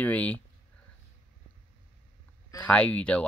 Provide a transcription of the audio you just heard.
Siri，台语的。